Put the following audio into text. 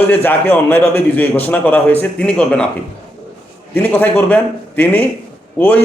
যে যাকে অন্যায়ভাবে বিজয়ী ঘোষণা করা হয়েছে তিনি করবেন আপিল। তিনি কোথায় করবেন? তিনি ওই